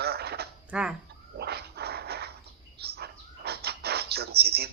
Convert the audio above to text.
ค่ะ เขียนสีที่